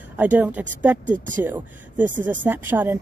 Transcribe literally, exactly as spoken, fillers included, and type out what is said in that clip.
I don't expect it to. This is a snapshot in